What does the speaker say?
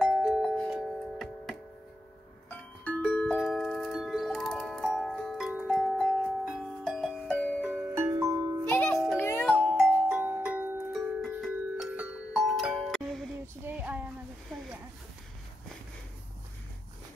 Det er snyd. Video today I am at the playground.